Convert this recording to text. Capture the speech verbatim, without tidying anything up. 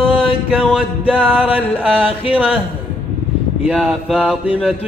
والدار الآخرة. يا فاطمة.